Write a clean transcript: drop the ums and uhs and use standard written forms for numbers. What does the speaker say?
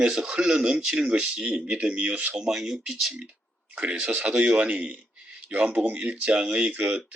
에서 흘러 넘치는 것이 믿음이요 소망이요 빛입니다. 그래서 사도 요한이 요한복음 1장의 그